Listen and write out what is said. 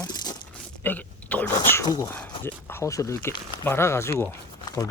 여기 돌도 치우고 이제 하우스를 이렇게 말아 가지고.